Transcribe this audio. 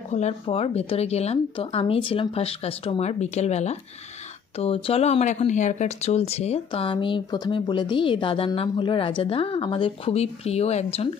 খোলার পর ভেতরে গেলাম, তো আমিই ছিলাম ফার্স্ট কাস্টমার বিকেলবেলা। তো চলো, আমার এখন হেয়ার কাট চলছে। তো আমি প্রথমে বলে দিই, এই দাদার নাম হলো রাজাদা, আমাদের খুবই প্রিয় একজন।